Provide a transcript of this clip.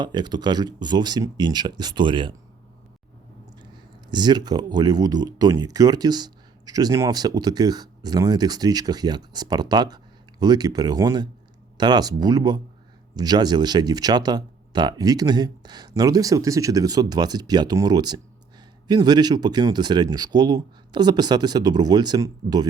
Як то кажуть, зовсім інша історія. Зірка Голлівуду Тоні Кертіс, що знімався у таких знаменитих стрічках, як «Спартак», «Великі перегони», «Тарас Бульба», «В джазі лише дівчата» та «Вікінги», народився у 1925 році. Він вирішив покинути середню школу та записатися добровольцем до